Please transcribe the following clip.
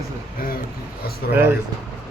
হ্যাঁ, অস্ত্র পাওয়া গেছে।